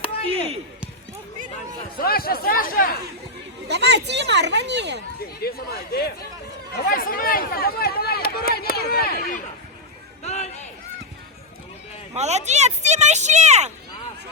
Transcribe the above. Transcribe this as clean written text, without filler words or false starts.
Саша, Саша! Давай, Тима, рвани! Давай, Семенька, давай, давай, набирай, набирай! Молодец, Тима, еще!